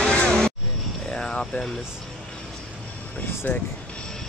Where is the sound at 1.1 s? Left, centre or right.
Centre.